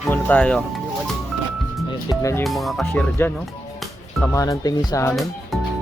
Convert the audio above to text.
Muna tayo. Ayun, tignan nyo yung mga cashier dyan, no? Sama ng tingin sa amin.